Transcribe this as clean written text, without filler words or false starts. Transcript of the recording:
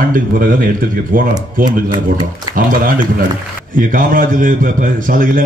ஆண்டுக்கு பிறகு எடுத்துட்டு போனோம், போன் இருக்குதா போட்டோம். 50 ஆண்டுக்கு முன்னாடி இங்க காமராஜர் சலுகையில்.